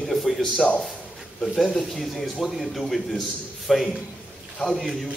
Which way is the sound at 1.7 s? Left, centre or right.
Centre.